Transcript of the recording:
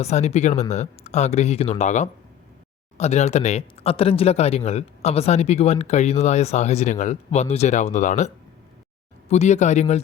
അവസാനിപ്പിക്കണമെന്ന് ആഗ്രഹിക്കുന്നുണ്ടാകാം. അതിനാൽ തന്നെ അത്തരം ചില കാര്യങ്ങൾ അവസാനിപ്പിക്കുവാൻ കഴിയുന്നതായ സാഹചര്യങ്ങൾ വന്നുചേരാവുന്നതാണ്. പുതിയ കാര്യങ്ങൾ.